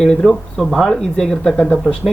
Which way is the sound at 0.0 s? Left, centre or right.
Centre.